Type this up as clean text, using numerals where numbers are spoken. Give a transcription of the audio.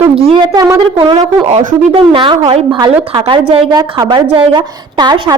তো গিয়ে যাতে আমাদের কোনো রকম অসুবিধা না হয়, ভালো থাকার জায়গা, খাবার জায়গা, তার সাথে।